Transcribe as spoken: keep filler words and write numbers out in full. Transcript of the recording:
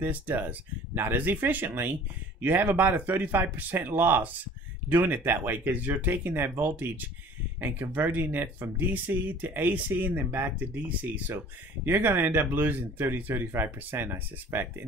this does. Not as efficiently. You have about a thirty-five percent loss doing it that way, 'cause you're taking that voltage and converting it from D C to A C and then back to D C. So you're gonna end up losing thirty, thirty-five percent, I suspect.